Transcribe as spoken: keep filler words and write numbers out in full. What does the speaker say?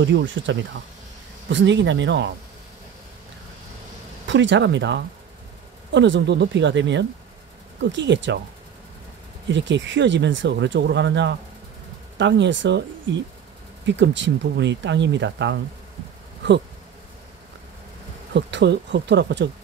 어려울 숫자입니다. 무슨 얘기냐면은 풀이 자랍니다. 어느 정도 높이가 되면 꺾이겠죠. 이렇게 휘어지면서 어느 쪽으로 가느냐? 땅에서 이 빗금친 부분이 땅입니다. 땅, 흙, 흙토, 흙토라고 저.